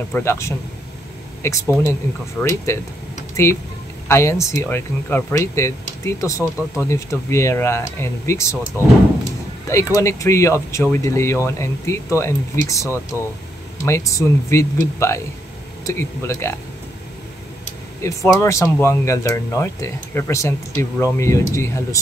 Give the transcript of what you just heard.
Production Exponent Incorporated, Tape INC or Incorporated, Tito Sotto, Tony Tuviera, and Vic Sotto. The iconic trio of Joey De Leon and Tito and Vic Sotto might soon bid goodbye to Eat Bulaga. If former Zamboanga del Norte Representative Romeo G.